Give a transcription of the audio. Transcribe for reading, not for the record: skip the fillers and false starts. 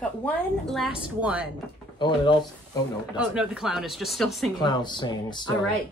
Got one last one. Oh, and it also, oh no. Oh no, the clown is just still singing. Clown singing still. All right.